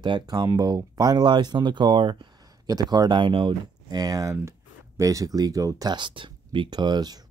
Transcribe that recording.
That combo finalized on the car, get the car dynoed, and basically go test, because